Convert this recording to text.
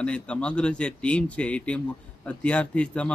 અને સમગ્ર જે ટીમ છે એ ટીમ અત્યારથી જ.